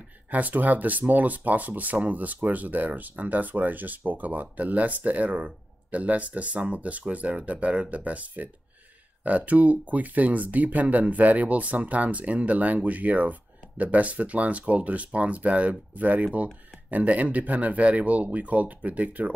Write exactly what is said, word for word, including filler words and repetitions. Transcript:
Has to have the smallest possible sum of the squares of the errors, and that's what I just spoke about. The less the error, the less the sum of the squares of the error, the better the best fit. Uh, two quick things: dependent variable, sometimes in the language here of the best fit lines called response vari- variable, and the independent variable we call the predictor.